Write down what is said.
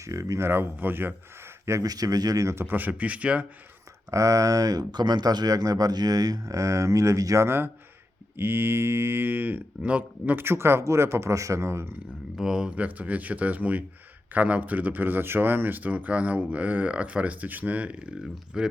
Minerałów w wodzie. Jakbyście wiedzieli, no to proszę piszcie. Komentarze jak najbardziej mile widziane. I no kciuka w górę poproszę, no, bo jak to wiecie, to jest mój kanał, który dopiero zacząłem. Jest to kanał akwarystyczny.